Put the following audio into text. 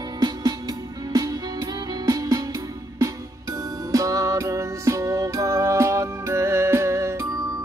나는 속았네.